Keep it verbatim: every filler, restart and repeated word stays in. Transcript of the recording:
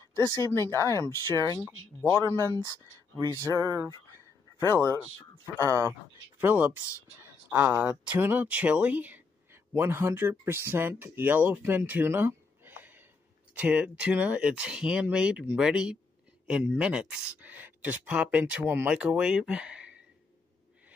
This evening I am sharing Waterman's Reserve Phillips, uh, Phillips uh, tuna chili, one hundred percent yellowfin tuna. T- tuna, it's handmade and ready in minutes. Just pop into a microwave.